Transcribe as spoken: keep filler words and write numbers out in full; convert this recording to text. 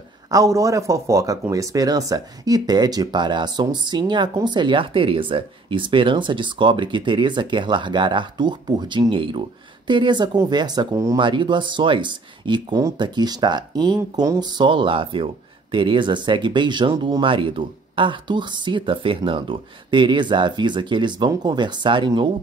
Aurora fofoca com Esperança e pede para a Sonsinha aconselhar Teresa. Esperança descobre que Teresa quer largar Arthur por dinheiro. Teresa conversa com o marido a sós e conta que está inconsolável. Teresa segue beijando o marido. Arthur cita Fernando. Teresa avisa que eles vão conversar em outro